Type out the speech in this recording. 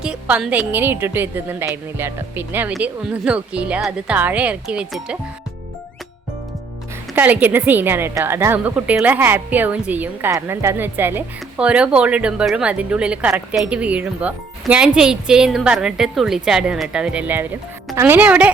പന്ത് എങ്ങനെ ഇട്ടിട്ടും എത്തുന്നുണ്ടായിരുന്നില്ല കേട്ടോ. പിന്നെ അവർ ഒന്നും നോക്കിയില്ല, അത് താഴെ ഇറക്കി വെച്ചിട്ട് കളിക്കുന്ന സീനാണ് കേട്ടോ. അതാകുമ്പോൾ കുട്ടികൾ ഹാപ്പി ആവുകയും ചെയ്യും. കാരണം എന്താണെന്ന് വെച്ചാൽ ഓരോ ബോൾ ഇടുമ്പോഴും അതിന്റെ ഉള്ളിൽ കറക്റ്റായിട്ട് വീഴുമ്പോൾ ഞാൻ ജയിച്ചേ എന്നും പറഞ്ഞിട്ട് തുള്ളിച്ചാടുകയാണ് കേട്ടോ അവരെല്ലാവരും. അങ്ങനെ അവിടെ